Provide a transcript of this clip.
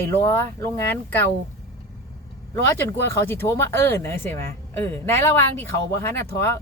รอโรงงานเก่า รอจนกว่าเขาสิโทรมาเอิ้นนะใช่ไหมเออในระหว่างที่เขาบ่ทันน่ะโทร